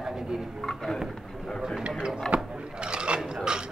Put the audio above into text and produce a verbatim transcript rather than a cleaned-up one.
I can give you.